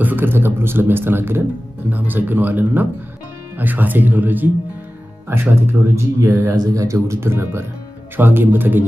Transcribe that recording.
በፍቅር ተቀብሎ ስለሚያስተናግደን እናመሰግነዋለን። እና አሸዋ ቴክኖሎጂ ያዘጋጀው ውድድር ነበረ። ሸዋንጌም በተገኘ።